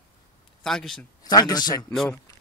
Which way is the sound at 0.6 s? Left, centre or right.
Centre.